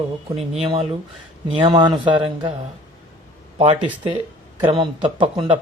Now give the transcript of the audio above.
కొన్ని నియమాలు నియమానుసారంగా పాటిస్తే క్రమం తప్పకుండా.